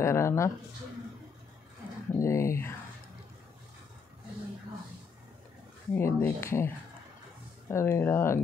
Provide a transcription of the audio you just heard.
वगैरह ना जी। ये देखें रेड़ा।